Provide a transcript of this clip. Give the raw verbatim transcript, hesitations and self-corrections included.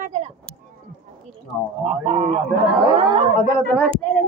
No, ay, hacelo otra vez, hacelo otra vez.